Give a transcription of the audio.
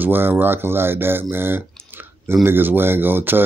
Wasn't rocking like that, man. Them niggas wasn't gonna touch.